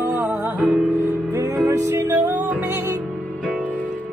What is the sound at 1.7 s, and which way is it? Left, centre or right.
Music, right.